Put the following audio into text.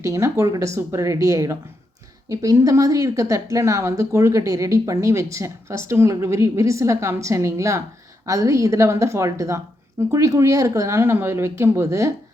கொழுக்கட்டை சூப்பராக ரெடி ஆகிடும். இப்போ இந்த மாதிரி இருக்க தட்டில் நான் வந்து கொழுக்கட்டை ரெடி பண்ணி வச்சேன். ஃபஸ்ட்டு உங்களுக்கு விரிசலாக காமிச்சேன் இல்லைங்களா, அது இதில் வந்த ஃபால்ட்டு தான். குழி குழியாக இருக்கிறதுனால நம்ம இதில் வைக்கும்போது.